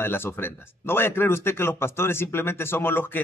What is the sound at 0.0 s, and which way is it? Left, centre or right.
Speech, left.